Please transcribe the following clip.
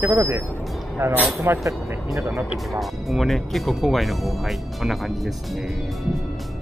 ということで、友達たちとね、みんなと乗っていきます。ここもね、結構郊外の方、はい、こんな感じですね。